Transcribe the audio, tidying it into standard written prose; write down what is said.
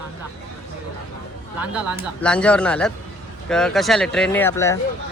लांजा, लांजा. लांजावरनं आल्यात. कसे आले ट्रेनने आपल्या?